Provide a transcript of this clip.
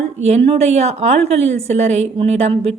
என்னுடைய ஆள்களில் சிலரை உன்னிடம்.